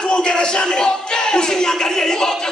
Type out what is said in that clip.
Tuongeleshane. Usiniangalie hivyo.